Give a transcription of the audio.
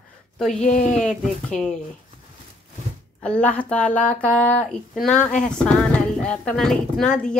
तो ये देखें, अल्लाह ताला का इतना एहसान, अल्लाह ताला ने इतना दिया।